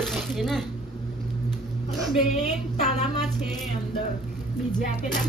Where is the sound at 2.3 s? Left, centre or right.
Left.